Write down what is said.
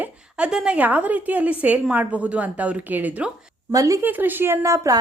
ಅದನ್ನು ಯಾವ ರೀತಿಯಲ್ಲಿ ಸೇಲ್ ಮಾಡಬಹುದು ಅಂತ ಅವರು ಕೇಳಿದರು. ಮಲ್ಲಿಗೆ ಕೃಷಿಯನ್ನ.